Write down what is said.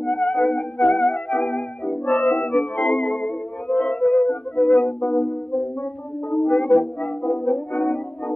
(no speech)